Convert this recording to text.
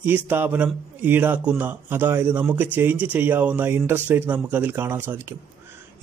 ഈ സ്ഥാപനം ഈടാക്കുന്ന, അതായത് നമുക്ക് ചേഞ്ച് ചെയ്യാവുന്ന ഇൻട്രസ്റ്റ് റേറ്റ് നമുക്കതിൽ കാണാൻ സാധിക്കും.